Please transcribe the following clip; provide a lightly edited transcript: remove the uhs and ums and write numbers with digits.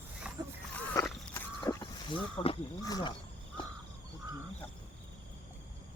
โอ้ ปลาเข็งพี่น้อง ปลาเข็งครับ